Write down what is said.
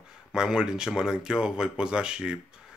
mai mult din ce mănânc eu, voi poza și